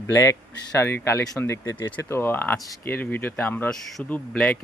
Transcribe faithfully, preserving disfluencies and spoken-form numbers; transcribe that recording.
Black শাড়ির collection দেখতে চেয়েছে। তো আজকের ভিডিওতে আমরা শুধু ব্ল্যাক।